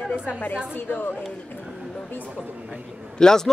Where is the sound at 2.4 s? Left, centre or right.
Right.